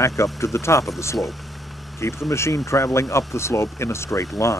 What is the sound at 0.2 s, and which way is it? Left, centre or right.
Speech, left.